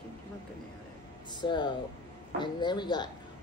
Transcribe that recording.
Keep looking at it. So, and then we got